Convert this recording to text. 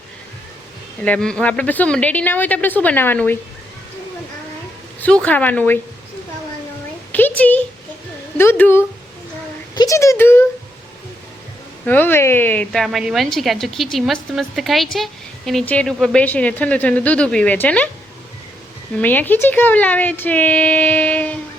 એટલે આપણે શું, ડેડી ના હોય તો આપણે શું બનાવવાનું હોય? શું ખાવાનું હોય? ખીચી દૂધું, ખીચી દૂધું. હવે તો અમારી વંશિકા જો ખીચી મસ્ત મસ્ત ખાય છે, એની ચેર ઉપર બેસીને ઠંડુ ઠંડુ દૂધ પીવે છે ને. મૈયા ખીચી ખવડાવે છે.